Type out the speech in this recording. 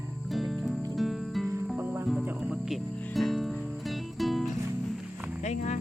ก็ได้เก็บกิน ว่างๆก็จะออกมาเก็บ ได้งา